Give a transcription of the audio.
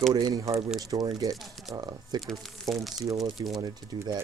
Go to any hardware store and get thicker foam seal if you wanted to do that.